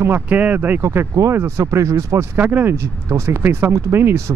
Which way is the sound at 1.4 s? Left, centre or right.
Right.